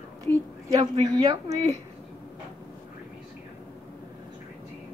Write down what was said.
Yummy, yummy.